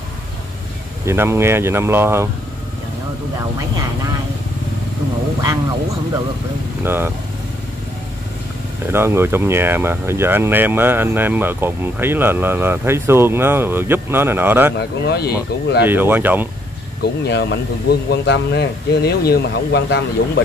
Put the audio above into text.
Dì Năm nghe dì Năm lo không? Trời ơi, tôi gầu mấy ngày nay tôi ngủ ăn ngủ không được luôn. Đó. Thì đó, người trong nhà mà bây giờ anh em á, anh em mà còn thấy là thấy xương nó rồi giúp nó này nọ đó. Mà cũng nói gì cũng là gì là quan trọng. Cũng nhờ Mạnh Thường Quân quan tâm nè, chứ nếu như mà không quan tâm thì Dũng bệnh.